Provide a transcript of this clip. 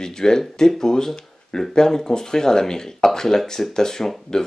Individuel dépose le permis de construire à la mairie. Après l'acceptation de